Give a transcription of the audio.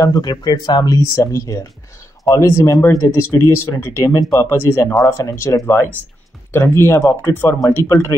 Welcome to CrypTrade Family, Sami here. Always remember that this video is for entertainment purposes and not a financial advice. Currently, I have opted for multiple